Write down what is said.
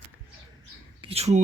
কিছু।